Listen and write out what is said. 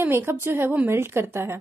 Makeup जो है वो मेल्ट करता है।